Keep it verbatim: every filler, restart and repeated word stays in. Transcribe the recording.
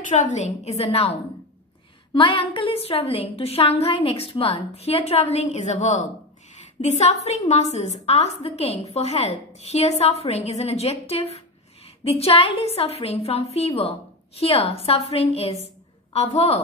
Traveling is a noun. My uncle is traveling to Shanghai next month. Here traveling is a verb. The suffering masses ask the king for help. Here suffering is an adjective. The child is suffering from fever. Here suffering is a verb.